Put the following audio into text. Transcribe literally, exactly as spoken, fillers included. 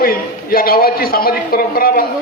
होईल. या गावाची सामाजिक परंपरा.